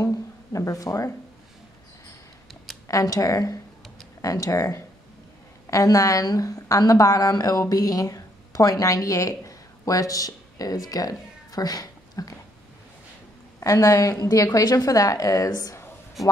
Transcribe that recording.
Number 4. Enter, enter. And then on the bottom it will be 0.98, which is good for, okay. And then the equation for that is